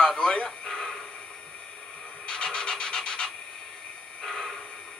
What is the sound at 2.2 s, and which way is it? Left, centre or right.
Rub, centre.